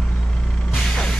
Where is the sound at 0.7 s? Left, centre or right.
Centre.